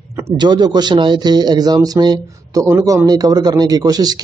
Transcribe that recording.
जो जो क्वेश्चन आए थे एग्जाम्स में तो उनको हमने कवर करने की कोशिश की।